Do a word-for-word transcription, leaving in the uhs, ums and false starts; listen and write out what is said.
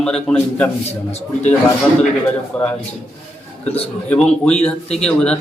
নাম্বারে কোনো ইনকামিং ছিল না। স্কুল থেকে বারবার ধরে যোগাযোগ করা হয়েছিল, কিন্তু এবং ওই ধার থেকে ওই ধার।